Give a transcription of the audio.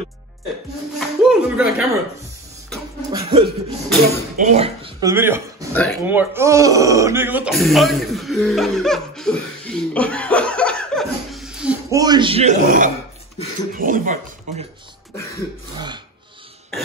Woo, let me grab the camera. One more for the video. One more. Oh, nigga, what the fuck? Holy shit. Holy fuck. Okay.